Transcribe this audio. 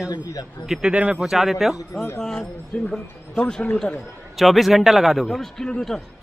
कितनी देर में पहुंचा देते हो? दिन भर 24 किलोमीटर है। 24 घंटा लगा दोगे? 24 किलोमीटर।